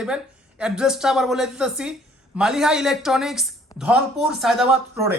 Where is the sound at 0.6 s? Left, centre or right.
Centre.